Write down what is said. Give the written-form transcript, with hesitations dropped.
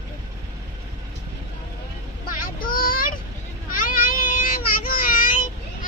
বাদর, আয় আয় আয়, বাদর আয়।